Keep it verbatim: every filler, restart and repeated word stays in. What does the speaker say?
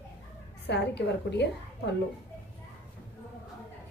சாரிக்கு வரக்கூடிய பல்லு.